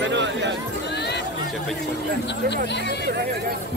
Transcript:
Pecah-pecah.